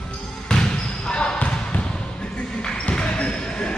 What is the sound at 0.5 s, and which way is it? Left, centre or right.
Basketball bounce, left.